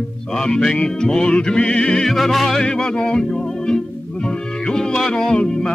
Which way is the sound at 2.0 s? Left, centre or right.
Centre.